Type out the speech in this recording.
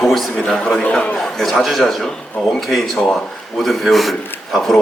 보고 있습니다. 그러니까 네, 자주자주 원케인 저와 모든 배우들 다 보러.